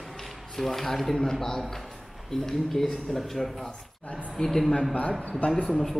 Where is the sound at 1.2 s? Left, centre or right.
Centre.